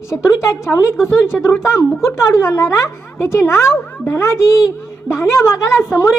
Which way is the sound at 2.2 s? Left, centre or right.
Left.